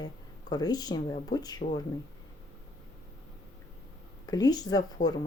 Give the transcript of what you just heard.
Коричневий або чорний. Кліщ за формою.